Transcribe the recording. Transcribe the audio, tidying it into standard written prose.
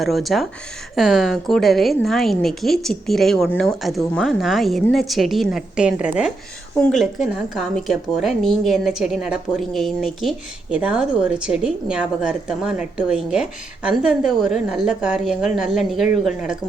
ரோஜா. கூடவே நான் இன்றைக்கி சித்திரை 1 அதுவுமா நான் என்ன செடி நட்டேன்றதை உங்களுக்கு நான் காமிக்க போகிறேன். நீங்கள் என்ன செடி நட போகிறீங்க இன்றைக்கி? ஏதாவது ஒரு செடி ஞாபகார்த்தமாக நட்டு வைங்க. அந்தந்த ஒரு நல்ல காரியங்கள், நல்ல நிகழ்வுகள் நடக்கும்.